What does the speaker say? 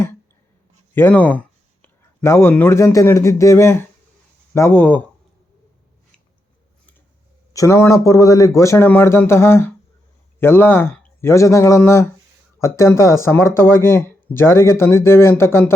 ಏನು ನಾವು ನುಡಿದಂತೆ ನಡೆದಿದ್ದೇವೆ. ನಾವು ಚುನಾವಣಾ ಪೂರ್ವದಲ್ಲಿ ಘೋಷಣೆ ಮಾಡಿದಂತಹ ಎಲ್ಲ ಯೋಜನೆಗಳನ್ನು ಅತ್ಯಂತ ಸಮರ್ಥವಾಗಿ ಜಾರಿಗೆ ತಂದಿದ್ದೇವೆ ಅಂತಕ್ಕಂಥ.